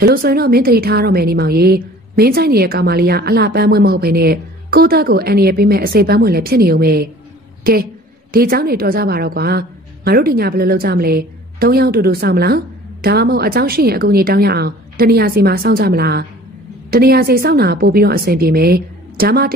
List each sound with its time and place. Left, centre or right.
0.0 s a woman's voice: right